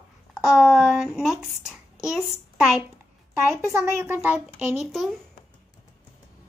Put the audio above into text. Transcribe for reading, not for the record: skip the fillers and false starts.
Next is type. Type is somewhere you can type anything.